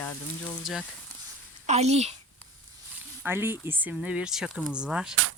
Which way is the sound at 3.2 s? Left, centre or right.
Centre.